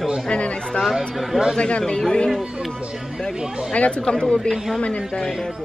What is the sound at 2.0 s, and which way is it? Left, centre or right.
Speech, centre.